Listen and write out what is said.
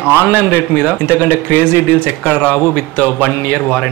Online rate మీద ఇంతకంటే crazy deals ఎక్కడ రావు with 1 year warranty.